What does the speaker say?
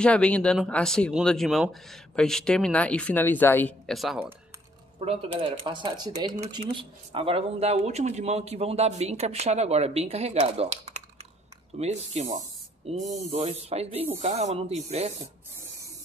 Já venho dando a segunda de mão pra gente terminar e finalizar aí essa roda. Pronto, galera, passados esses 10 minutinhos, agora vamos dar a última de mão aqui, vamos dar bem caprichado agora, bem carregado, ó. Do mesmo esquema, ó. 1, 2, faz bem com calma, não tem pressa.